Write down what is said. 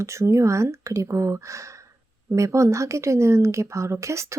중요한 그리고 매번 하게 되는 게 바로 cast.